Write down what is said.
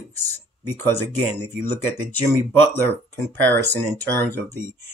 Because again, if you look at the Jimmy Butler comparison in terms of the